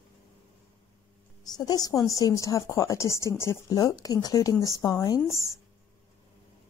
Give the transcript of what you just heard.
So this one seems to have quite a distinctive look, including the spines.